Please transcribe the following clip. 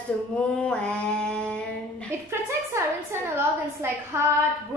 To move and it protects our internal organs like heart,